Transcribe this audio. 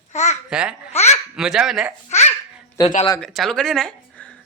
હા. હે, મજા આવે ને? તો ચાલો, ચાલુ કરીએ ને.